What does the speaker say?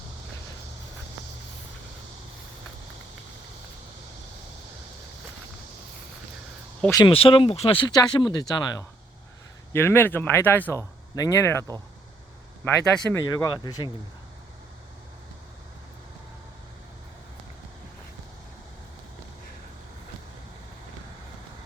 혹시 뭐 설원복숭아 식재하신 분들 있잖아요. 열매를 좀 많이 다해서 내년에라도 많이 다시면 열과가 덜 생깁니다.